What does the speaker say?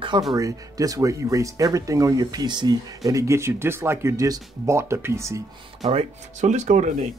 Recovery. This will erase everything on your PC and it gets you just like you just bought the PC. All right, so let's go to the